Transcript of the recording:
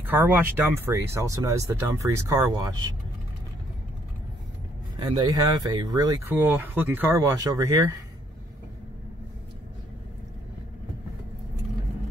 Car Wash Dumfries, also known as the Dumfries Car Wash. And they have a really cool looking car wash over here.